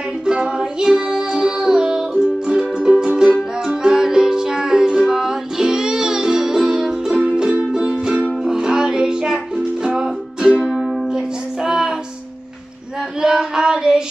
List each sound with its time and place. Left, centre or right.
0.2 s music: centre
13.2 s child singing: centre